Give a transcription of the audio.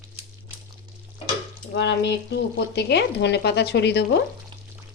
এবার আমি একটু উপর থেকে ধনে পাতা ছড়িয়ে দেবো।